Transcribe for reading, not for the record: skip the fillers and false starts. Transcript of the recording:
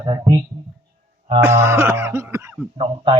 Dick, noong tayo.